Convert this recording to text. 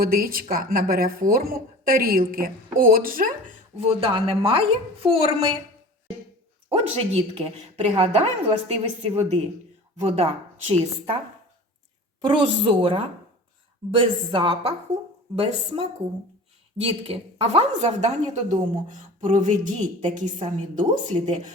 Водичка набере форму тарілки. Отже, вода не має форми. Отже, дітки, пригадаємо властивості води. Вода чиста, прозора, без запаху, без смаку. Дітки, а вам завдання додому. Проведіть такі самі досліди.